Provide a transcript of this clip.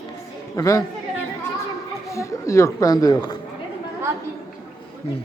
Efendim? Yok, bende yok. Abi.